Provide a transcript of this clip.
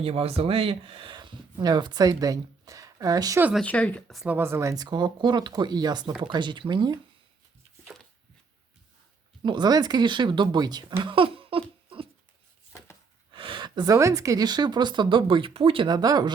Мавзолеї в цей день. Що означають слова Зеленського? Коротко і ясно покажіть мені. Ну, Зеленський рішив добить. Зеленський рішив просто добить Путіна, да?